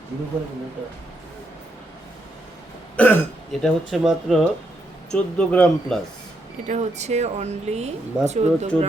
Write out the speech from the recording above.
এটা হচ্ছে মাত্র 14 গ্রাম প্লাস। এটা হচ্ছে অনলি মাত্র 14।